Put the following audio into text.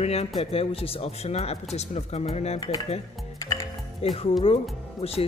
Cameroonian pepper, which is optional. I put a spoon of Cameroonian pepper. Ehuru, which